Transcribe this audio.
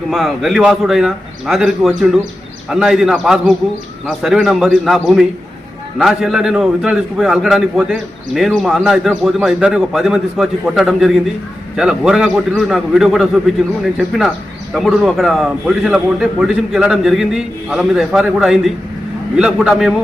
మా గల్లీ వాసుడైనా నా దగ్గరికి వచ్చిండు, అన్న ఇది నా పాస్బుక్, నా సర్వే నంబర్, ఇది నా భూమి, నా చేతిలో నేను విత్తనాలు తీసుకుపోయి అలకడానికి పోతే నేను మా అన్న ఇద్దరు పోతే మా ఇద్దరిని ఒక 10 మంది తీసుకొచ్చి కొట్టడం జరిగింది. చాలా ఘోరంగా కొట్టిండ్రు. నాకు వీడియో కూడా చూపించిండ్రు. నేను చెప్పిన తమ్ముడు నువ్వు అక్కడ పొలిటీషియన్లో పోంటే పొలిటీషియన్కి వెళ్ళడం జరిగింది. వాళ్ళ మీద ఎఫ్ఆర్ఐ కూడా అయింది. వీళ్ళకు కూడా మేము.